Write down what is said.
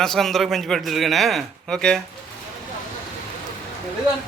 Friends అందరికి పంచి పెడుతురు కానీ ఓకే.